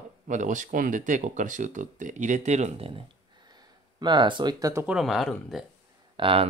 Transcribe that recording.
まで押し込んでて、ここからシュート打って入れてるんでね。まあ、そういったところもあるんで、